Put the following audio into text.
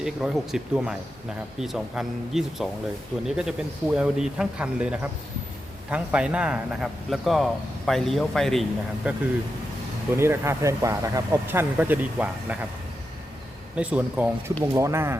160 ตัวใหม่นะครับ ปี 2022 เลย ตัวนี้ก็จะเป็น Full LED ทั้งคันเลยนะครับ ทั้งไฟหน้านะครับ แล้วก็ไฟเลี้ยวไฟหรี่นะครับ ก็คือ ตัวนี้ราคาแพงกว่านะครับ ออปชั่นก็จะดีกว่านะครับ ในส่วนของชุดวงล้อหน้า